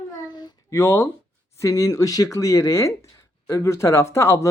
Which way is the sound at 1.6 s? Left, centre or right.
Left.